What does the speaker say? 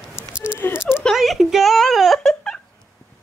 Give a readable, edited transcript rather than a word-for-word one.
Oh my God.